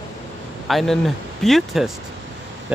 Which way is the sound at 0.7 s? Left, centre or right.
Centre.